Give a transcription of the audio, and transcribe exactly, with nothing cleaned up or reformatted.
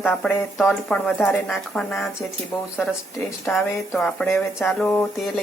આપણે તલ પણ વધારે નાખવાના, જેથી બહુ સરસ ટેસ્ટ આવે. તો આપણે હવે ચાલો તેલ.